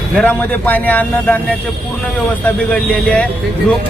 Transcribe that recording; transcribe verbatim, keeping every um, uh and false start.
घरामध्ये पाणी, अन्नधान्याचे पूर्ण व्यवस्था बिघडलेली आहे. झोप.